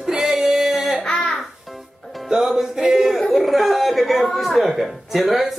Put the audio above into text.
Быстрее! Кто быстрее? Ура! Какая вкусняка! Тебе нравится?